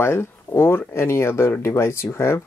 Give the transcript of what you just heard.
or any other device you have.